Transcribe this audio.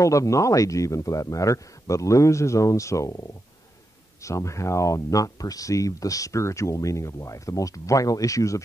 Of knowledge even for that matter, but lose his own soul? Somehow not perceive the spiritual meaning of life, the most vital issues of